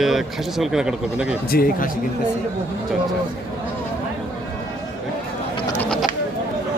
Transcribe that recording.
খাসি ছাগল কেনাকাটা করবে নাকি? জি, এই খাসি কিনতেছি। আচ্ছা আচ্ছা।